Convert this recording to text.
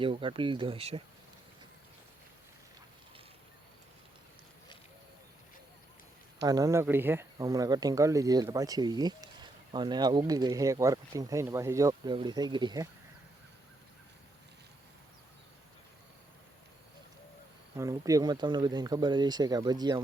જેવું કાપી લીધું હશે. આ નાનકડી છે, હમણાં કટિંગ કરી લીધી એટલે પાછી આવી ગઈ. અને આ ઉગી ગઈ છે, એકવાર કટિંગ થઈને પાછી જો એવડી થઈ ગઈ છે. આનો ઉપયોગમાં તમને બધાને ખબર જ હશે કે આ ભજીયા.